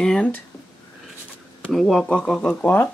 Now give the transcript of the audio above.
And walk, walk, walk, walk, walk.